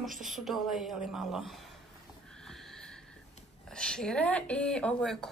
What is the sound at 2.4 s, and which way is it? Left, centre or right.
Sniff, centre.